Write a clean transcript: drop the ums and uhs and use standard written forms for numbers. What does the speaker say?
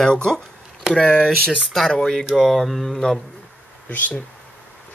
Które się starło jego, no już.